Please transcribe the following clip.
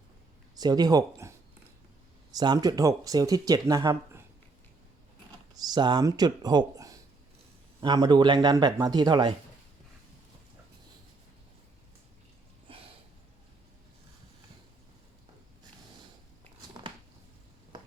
เซลล์ที่ 6 3.6 เซลล์ที่ 7 นะครับ 3.6มาดูแรงดันแบตมาที่เท่าไหร่